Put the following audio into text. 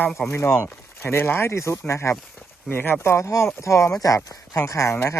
าร์มของพี่น้องให้ได้หลายที่สุดนะครับ นี่ครับต่อท่อมาจากข้างๆนะครับ